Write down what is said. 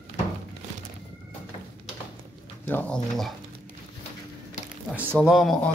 Ya Allah. Əssalamu.